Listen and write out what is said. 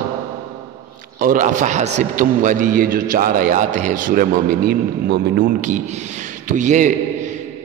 और अफ़हसिबतुम वाली ये जो चार आयात हैं सूरह मोमिनून की, तो ये।